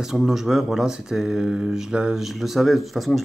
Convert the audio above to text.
De nos joueurs, voilà, c'était, je le savais, de toute façon, je